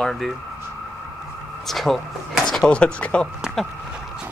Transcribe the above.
Alarm, dude. Let's go. Let's go. Let's go.